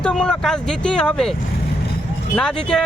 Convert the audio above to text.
মূলক কাজ দিতেই হবে, না দিতে।